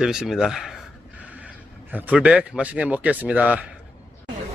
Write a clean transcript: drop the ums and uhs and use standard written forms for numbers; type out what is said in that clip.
재밌습니다. 불백 맛있게 먹겠습니다.